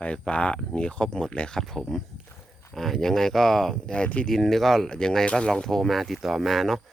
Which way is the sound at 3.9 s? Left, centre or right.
Left.